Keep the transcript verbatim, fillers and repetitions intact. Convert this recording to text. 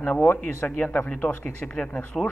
Одного из агентов литовских секретных служб.